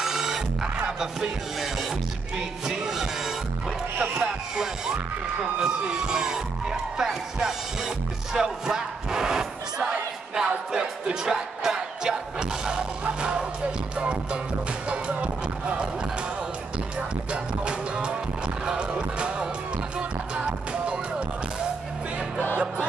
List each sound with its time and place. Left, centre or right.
0.0 s music: centre
2.3 s speech: centre
13.4 s music: right
17.3 s music: right